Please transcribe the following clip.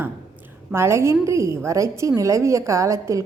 மழையின்றி வறட்சி நிலவிய காலத்தில்.